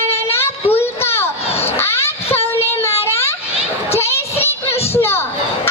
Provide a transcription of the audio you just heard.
નાના ભૂલકાઓ, આપ સૌને મારા જય શ્રી કૃષ્ણ.